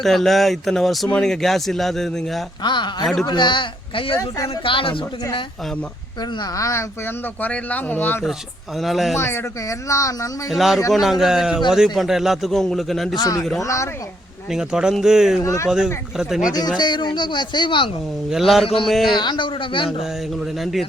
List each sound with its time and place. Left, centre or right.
0.0 s speech: centre
2.6 s a woman's voice: left
6.6 s speech: left
7.4 s speech: centre
8.8 s speech: centre
9.1 s speech: left
10.5 s speech: centre
13.1 s speech: left
14.5 s speech: centre
15.4 s speech: left
16.5 s speech: left
18.3 s speech: centre
19.1 s speech: left